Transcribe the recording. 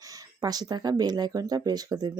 পাশে থাকা বেল আইকনটা প্রেস করে দেবে।